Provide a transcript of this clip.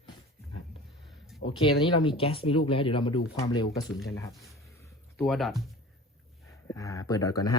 โอเค ตอนนี้เรามีแก๊สมีลูกแล้ว เดี๋ยวเรามาดูความเร็วกระสุนกันนะครับ ตัว dot เปิด dot ก่อนนะฮะ